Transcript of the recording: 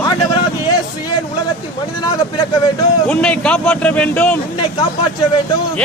ஆண்டவராகிய இயேசு ஏன் உலகத்தில் மனிதனாக பிறக்க வேண்டும்? உன்னை காப்பாற்ற வேண்டும். உன்னை காப்பாற்ற வேண்டும்.